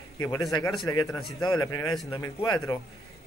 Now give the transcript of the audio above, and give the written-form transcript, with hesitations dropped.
Que por esa cárcel había transitado la primera vez en 2004.